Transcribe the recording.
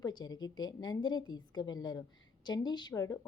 జరిగితే నందిని తీసుకువెళ్లరు. చండీశ్వరుడు.